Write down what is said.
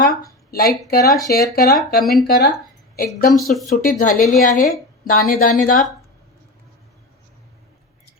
Like करा, share करा, comment करा. एकदम सुटसुटीत झालेली आहे, दाणे दाणेदार.